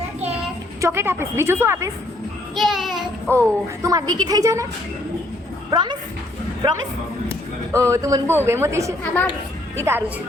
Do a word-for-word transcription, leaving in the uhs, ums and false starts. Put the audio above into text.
Chocolate આપીશ. બીજું શું આપીશ? ઓ, તું મારી દીકી થઈ જા ને. Promise, promise. ઓ, તું મને બહુ ગમ્યો છે. એ તારું છે.